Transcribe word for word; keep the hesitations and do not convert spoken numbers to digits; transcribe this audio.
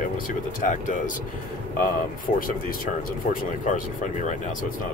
I want to see what the tach does um, for some of these turns. Unfortunately, the car's in front of me right now, so it's not